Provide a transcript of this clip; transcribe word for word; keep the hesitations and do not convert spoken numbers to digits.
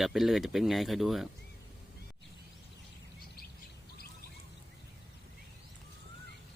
เป็นเลยจะเป็นไงคอยดูครับ